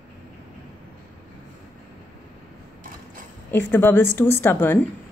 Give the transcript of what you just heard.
If the bubble's too stubborn,